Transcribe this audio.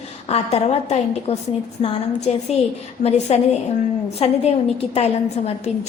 ఆ తర్వాత ఇంటికి వస్తే స్నానం చేసి మరి శనిదేవునికి తైలం సమర్పించి.